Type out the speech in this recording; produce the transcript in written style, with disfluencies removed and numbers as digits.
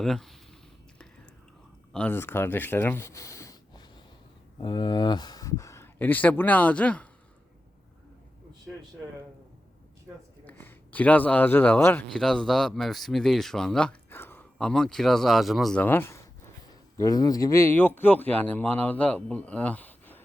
Aziz kardeşlerim. Enişte bu ne ağacı? Kiraz, kiraz. Kiraz ağacı da var. Kiraz da mevsimi değil şu anda. Ama kiraz ağacımız da var. Gördüğünüz gibi yok yok yani manavda.